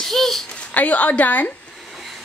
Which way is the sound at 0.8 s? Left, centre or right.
Left.